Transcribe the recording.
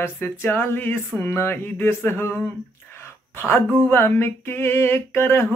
से चाली सुना ई देश हो। फागुआ में के करहो।